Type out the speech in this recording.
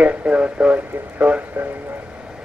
Se o toisin sorsoimaan.